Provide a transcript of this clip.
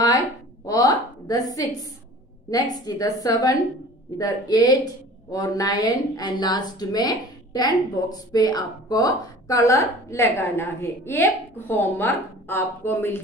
5 और इधर 6, नेक्स्ट इधर 7, इधर 8 और 9 एंड लास्ट में 10 बॉक्स पे आपको कलर लगाना है। ये होमवर्क आपको मिल।